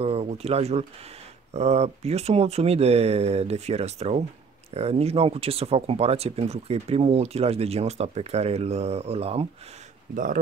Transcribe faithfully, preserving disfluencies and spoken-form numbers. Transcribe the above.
Utilajul. Eu sunt mulțumit de, de fierăstrău. Nici nu am cu ce să fac comparație pentru că e primul utilaj de genul ăsta pe care îl, îl am, dar